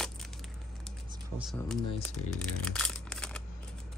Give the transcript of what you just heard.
Let's pull something nice here, you guys.